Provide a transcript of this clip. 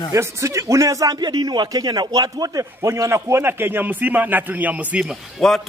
Yes, sijui unaweza ambia nini wa Kenya na watu wote wenye wanakuona Kenya mzima na dunia mzima? Watu.